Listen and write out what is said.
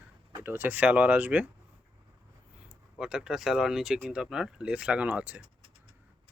এটা হচ্ছে সালোয়ার আসবে। প্রত্যেকটা সালোয়ার নিচে কিন্তু আপনার লেস লাগানো আছে।